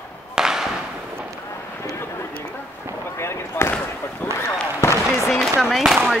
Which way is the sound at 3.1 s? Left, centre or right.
Left.